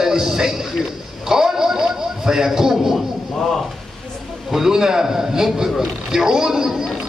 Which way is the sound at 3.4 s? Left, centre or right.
Centre.